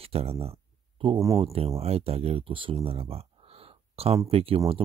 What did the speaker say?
きたらなと思う点をあえて挙げるとするならば、完璧を求